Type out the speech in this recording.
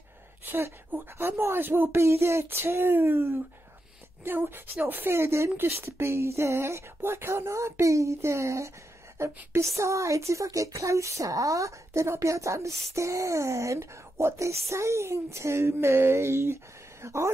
So I might as well be there too. No, it's not fair them just to be there. Why can't I be there? Besides, if I get closer, then I'll be able to understand what they're saying to me. I